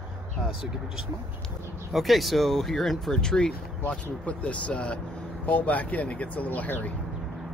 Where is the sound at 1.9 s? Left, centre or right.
Centre; by 6.9 s left.